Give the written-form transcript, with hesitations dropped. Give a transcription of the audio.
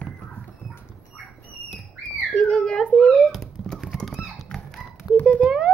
You good girl, Sammy? You good girl?